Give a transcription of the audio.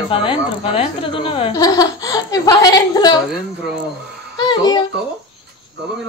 Para adentro de una vez. Y para adentro. Para adentro. ¿Todo? ¿Todo? ¿Todo?